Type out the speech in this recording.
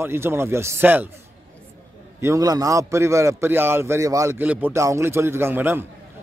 Instrument of yourself. இவங்களாம் நான் பெரிய பெரிய ஆள், பெரிய வாழ்க்கையில் போட்டு அவங்களே சொல்லிட்டு இருக்காங்க மேடம்.